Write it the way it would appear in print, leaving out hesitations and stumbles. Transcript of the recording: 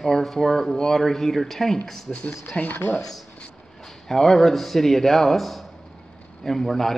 Are for water heater tanks. This is tankless. However, the city of Dallas, and we're not